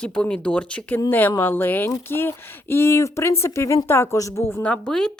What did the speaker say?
Помідорчики не маленькі. І, в принципі, він також був набитий.